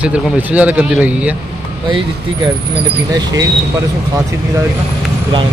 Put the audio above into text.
तेरे को मिर्ची ज़्यादा गंदी लगी है भाई, जितनी कह रही थी मैंने पीना है शेक, तो पर इसमें खांसी इतनी ज़्यादा।